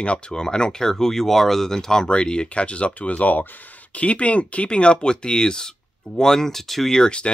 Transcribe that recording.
up to him. I don't care who you are other than Tom Brady. It catches up to us all. Keeping up with these 1 to 2 year extensions.